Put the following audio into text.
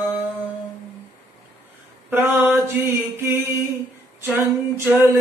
प्राची की चंचल।